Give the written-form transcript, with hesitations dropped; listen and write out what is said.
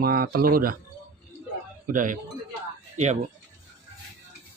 Sama telur udah? Udah ya, Bu. Iya, Bu.